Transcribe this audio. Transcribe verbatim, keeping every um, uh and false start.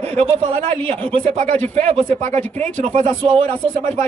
Eu vou falar na linha. Você paga de fé, você paga de crente, não faz a sua oração ser mais